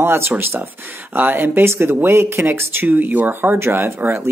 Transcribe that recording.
All that sort of stuff. And basically the way it connects to your hard drive, or at least